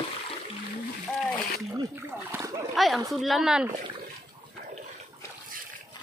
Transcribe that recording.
Ay, ang sudlanan.